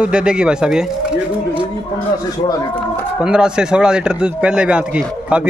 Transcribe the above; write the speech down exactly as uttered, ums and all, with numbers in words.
दूध दे देगी भाई साहब ये? ये दूध दे देगी पंद्रह से सोलह लीटर दूध। पंद्रह से सोलह लीटर दूध पहले ब्यांत की। काफी।